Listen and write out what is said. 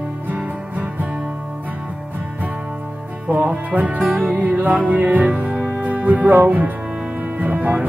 For 20 long years we've roamed the